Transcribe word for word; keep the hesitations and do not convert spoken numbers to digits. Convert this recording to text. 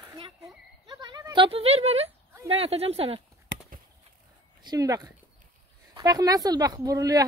Topu ver bana. Ben atacağım sana. Şimdi bak. Bak nasıl bak vuruluyor.